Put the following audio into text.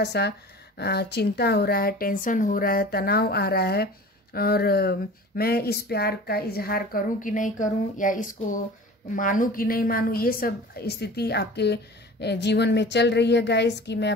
सा चिंता हो रहा है, टेंशन हो रहा है, तनाव आ रहा है और मैं इस प्यार का इजहार करूं कि नहीं करूं या इसको मानूं कि नहीं मानूं, ये सब स्थिति आपके जीवन में चल रही है गाइस कि मैं।